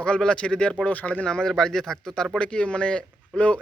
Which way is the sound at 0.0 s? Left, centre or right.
Left.